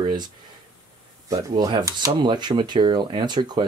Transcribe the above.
Is, but we'll have some lecture material, answer questions.